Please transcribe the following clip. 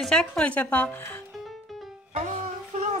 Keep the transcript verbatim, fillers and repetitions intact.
Sıcak mı acaba? Aa, Frans.